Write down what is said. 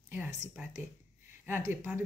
Elle est assise par terre. Elle est en train de prendre.